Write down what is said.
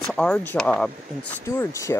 It's our job in stewardship.